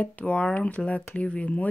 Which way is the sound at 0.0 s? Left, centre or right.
Left.